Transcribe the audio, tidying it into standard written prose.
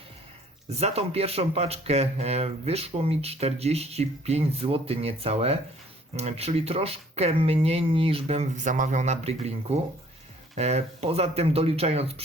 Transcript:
Za tą pierwszą paczkę wyszło mi 45 zł niecałe, czyli troszkę mniej, niż bym zamawiał na Bricklinku. Poza tym doliczając